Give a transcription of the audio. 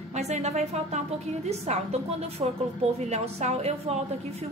Mas ainda vai faltar um pouquinho de sal. Então, quando eu for polvilhar o sal, eu volto aqui e filmo.